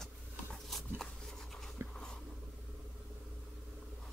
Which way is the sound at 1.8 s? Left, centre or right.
Right.